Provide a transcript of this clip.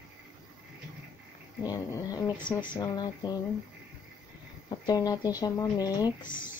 Yan, mix-mix lang natin. After natin siya ma-mix,